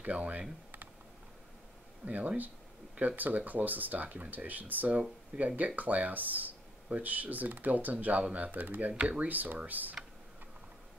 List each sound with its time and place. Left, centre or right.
0.0 s speech: right
2.0 s speech: right
5.3 s speech: right
8.9 s speech: centre
9.3 s speech: right